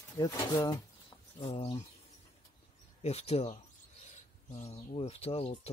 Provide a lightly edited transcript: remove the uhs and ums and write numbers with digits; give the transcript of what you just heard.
Это FTA. У FTA вот.